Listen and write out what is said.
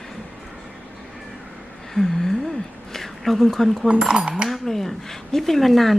เราเป็นคนคนแข็งมากเลยอ่ะ นี่เป็นมานาน